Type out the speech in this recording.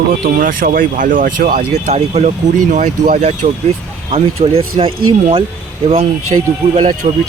তোমরা সবাই ভালো আছো। আজকের তারিখ হলো 20/9/2024। আমি চলে এসেছিলাম ই মল এবং সেই দুপুরবেলার ছবিটা।